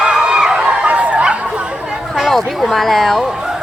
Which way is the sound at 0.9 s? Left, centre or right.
Right.